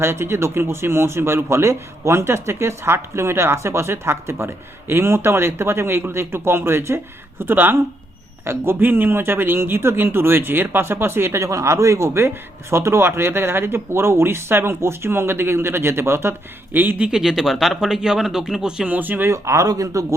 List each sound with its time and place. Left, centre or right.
0.0 s speech: right
8.5 s speech: right
8.8 s speech: right
16.7 s speech: right
17.0 s speech: centre
18.9 s speech: right
19.3 s speech: right